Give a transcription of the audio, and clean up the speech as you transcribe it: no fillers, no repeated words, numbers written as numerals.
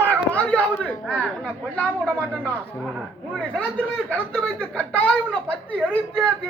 மாறியாவது உன்னை கொல்லாம விட மாட்டேன்டா. உன்னுடைய சிரத்தின் மீது கழுத்து வைத்து கட்டாயம் உன்னை பத்தி எரித்தே.